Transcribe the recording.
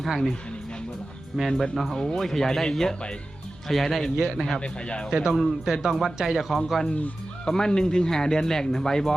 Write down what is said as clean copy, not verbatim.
ข้างๆนี่ อันนี้แม่นเบิดเหรอครับ แมนเบิดเนาะโอ้ยขยายได้เยอะ ไป ขยายได้อีกเยอะนะครับ ได้ขยายออก แต่ต้องวัดใจเจ้าของก่อนประมาณ1-5 เดือนแรกนะไหวบ่